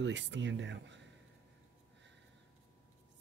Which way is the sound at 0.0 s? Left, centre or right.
Right.